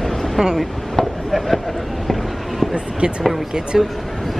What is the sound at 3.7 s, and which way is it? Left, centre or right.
Speech, centre.